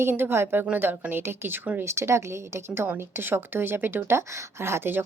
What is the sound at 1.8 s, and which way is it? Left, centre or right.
A woman's voice, right.